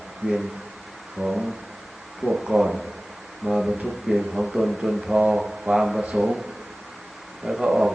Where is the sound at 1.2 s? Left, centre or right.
Centre.